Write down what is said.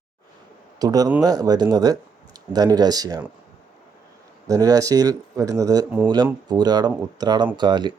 തുടർന്ന് വരുന്നത് ധനുരാശിയാണ്. ധനുരാശിയിൽ വരുന്നത് മൂലം, പൂരാടം, ഉത്രാടം, കാല്.